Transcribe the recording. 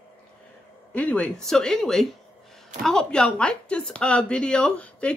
Anyway, I hope y'all like this video. Thank